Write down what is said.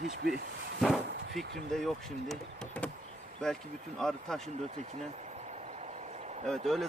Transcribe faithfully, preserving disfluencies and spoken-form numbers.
Hiçbir fikrim de yok şimdi. Belki bütün arı taşındı ötekine. Evet, öyle.